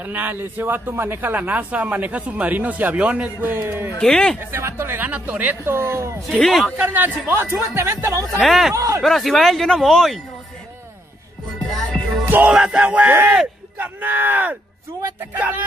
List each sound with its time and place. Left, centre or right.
0.0 s a man's voice: right
3.3 s speech: right
4.0 s speech: centre
4.4 s speech: right
4.9 s a man's voice: right
5.6 s speech: right
6.2 s speech: centre
6.9 s speech: right
8.4 s speech: centre
8.7 s speech: right
9.0 s speech: centre
11.5 s music: centre
12.4 s music: centre
12.7 s a man's voice: right